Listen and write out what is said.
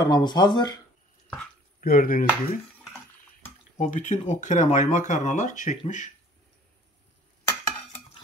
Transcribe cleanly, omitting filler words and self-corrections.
Makarnamız hazır. Gördüğünüz gibi. O bütün o kremayı makarnalar çekmiş.